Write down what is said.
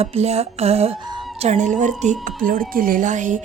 आपल्या चॅनेलवरती अपलोड केलेला आहे.